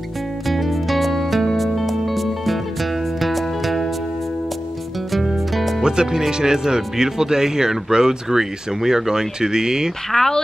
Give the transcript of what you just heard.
What's up, P Nation? It is a beautiful day here in Rhodes, Greece, and we are going to the Palace.